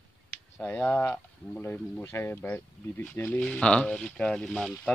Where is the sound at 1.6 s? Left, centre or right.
Left.